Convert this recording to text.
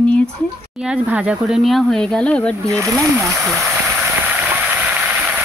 নিয়েছি। পেঁয়াজ ভাজা করে নেওয়া হয়ে গেল। এবার দিয়ে দিলাম মশলা।